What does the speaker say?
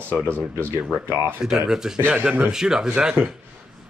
So it doesn't just get ripped off. It doesn't rip the, yeah, it doesn't rip the chute off, exactly.